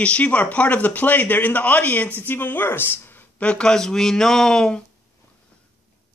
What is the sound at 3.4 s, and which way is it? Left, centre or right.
Speech, centre.